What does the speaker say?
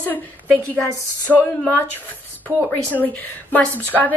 So thank you guys so much for the support recently. My subscriber